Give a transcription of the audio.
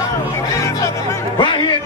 Right here.